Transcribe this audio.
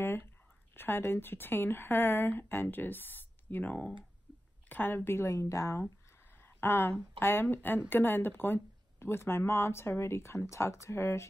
Try to entertain her and just, you know, kind of be laying down. I am gonna end up going with my mom, so I already kind of talked to her. She